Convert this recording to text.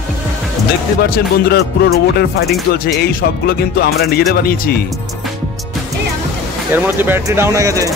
দেখতে পাচ্ছেন বন্ধুরা, পুরো রোবটের ফাইটিং চলছে। এই সবগুলো কিন্তু আমরা নিজেরা বানিয়েছি। এর মধ্যে ব্যাটারি ডাউন হয়ে গেছে।